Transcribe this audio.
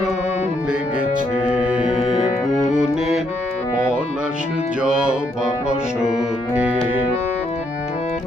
রং লেগেছে বনের পলাশ জবা অশোকে।